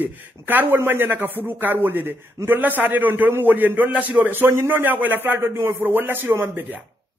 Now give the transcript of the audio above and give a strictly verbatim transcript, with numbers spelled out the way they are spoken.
Karuwol manya naka fudu karuwol de. Ntol la sate to ntol mu wol ye ntol la silo be. So ñinno mi ko la fal to dingol furo wala silo man beteya.